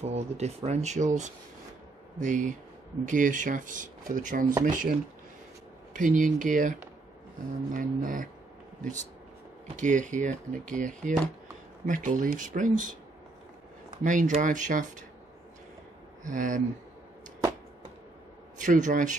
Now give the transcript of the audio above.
For the differentials, the gear shafts for the transmission, pinion gear, and then there's a gear here and a gear here, metal leaf springs, main drive shaft, through drive.